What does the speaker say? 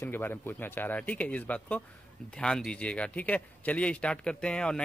के बारे में पूछना चाह रहा है, ठीक है। इस बात को ध्यान दीजिएगा, ठीक है। चलिए स्टार्ट करते हैं और।